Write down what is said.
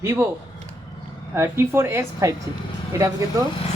Vivo T4x 5G, এটা কিন্তু।